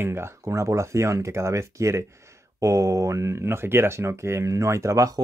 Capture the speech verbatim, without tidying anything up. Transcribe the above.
Venga, con una población que cada vez quiere, o no que quiera, sino que no hay trabajo.